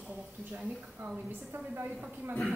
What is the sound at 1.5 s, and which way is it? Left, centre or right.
Speech, right.